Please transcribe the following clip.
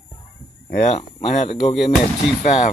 Yeah, might have to go get me a T5.